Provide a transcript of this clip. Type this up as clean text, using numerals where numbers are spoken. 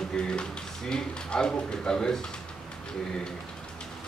Que sí, algo que tal vez.